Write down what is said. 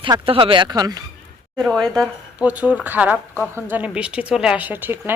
থাকতে হবে এখন। ওয়েদার প্রচুর খারাপ, কখন জানি বৃষ্টি চলে আসে ঠিক নাই।